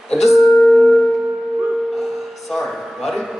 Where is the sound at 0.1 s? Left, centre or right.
Centre.